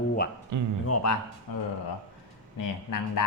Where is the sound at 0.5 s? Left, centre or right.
Right.